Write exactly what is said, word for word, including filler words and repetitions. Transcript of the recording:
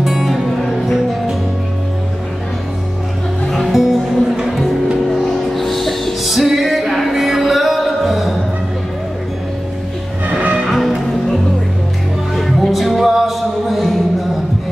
Sing me a lullaby. Won't you wash away my pain?